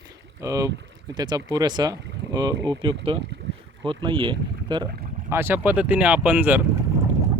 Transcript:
त्याचा पुरेसा उपयुक्त होत नाही आहे. तर अशा पद्धतीने आपण जर